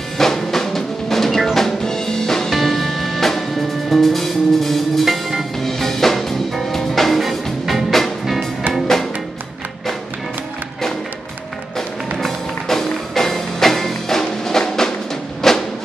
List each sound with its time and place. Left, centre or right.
0.2 s music: centre
12.2 s music: centre